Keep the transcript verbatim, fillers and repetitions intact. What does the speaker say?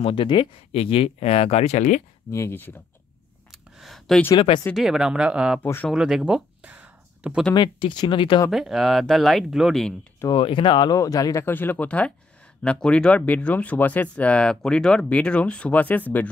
মধ্যে দিয়ে এগিয়ে গাড়ি চালিয়ে নিয়ে গিয়েছিল। তো এই ছিল প্যাসেজটি। এবার আমরা প্রশ্নগুলো দেখব। তো প্রথমে টিক চিহ্ন দিতে হবে। The light glowed in, তো এখানে আলো জ্বালিয়ে রাখা হয়েছিল কোথায়? না corridor, bedroom, Subhash's corridor, bedroom, Subhash's bedroom.